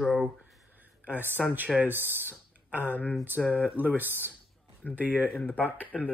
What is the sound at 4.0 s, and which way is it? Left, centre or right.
Speech, right.